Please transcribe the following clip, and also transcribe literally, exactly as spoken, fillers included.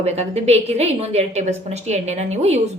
ಬೇಕಾಗುತ್ತೆ. ಬೇಕಿದ್ರೆ ಇನ್ನೊಂದು ಎರಡು ಟೇಬಲ್ ಸ್ಪೂನ್ ಅಷ್ಟು ಎಣ್ಣೆನ ನೀವು ಯೂಸ್.